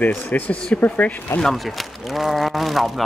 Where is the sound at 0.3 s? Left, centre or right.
Left.